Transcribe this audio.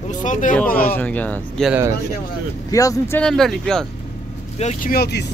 Gap bo'lishi mumkin emas. Kelaverasiz. Piyoz nechadan berdik piyoz? Piyoz 2600.